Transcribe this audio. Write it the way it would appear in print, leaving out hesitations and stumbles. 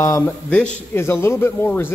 This is a little bit more resistant.